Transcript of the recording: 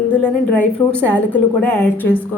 ఇందులోనే dry fruits, యాలకులు కూడా యాడ్ చేసుకోవాలి.